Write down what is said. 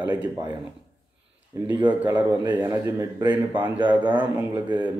தலைக்கு பாயணும். Indigo colour வந்து energy mid brain பாஞ்சாதான் உங்களுக்கு.